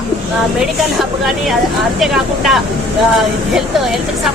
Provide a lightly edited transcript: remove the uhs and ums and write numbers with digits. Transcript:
Medical hub కానీ, అంతేకాకుండా హెల్త్కి.